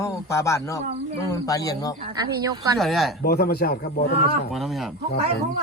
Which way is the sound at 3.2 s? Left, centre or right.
Left.